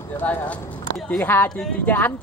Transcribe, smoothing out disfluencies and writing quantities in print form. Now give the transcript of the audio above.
Chị Hà, chị Ánh.